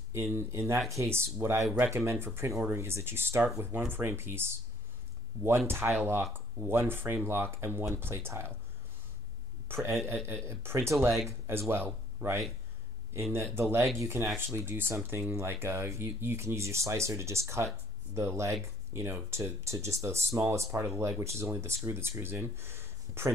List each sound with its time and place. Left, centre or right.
0.1 s speech: right
5.7 s speech: right
9.7 s speech: right